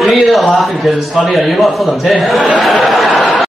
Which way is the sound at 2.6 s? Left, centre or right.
Centre.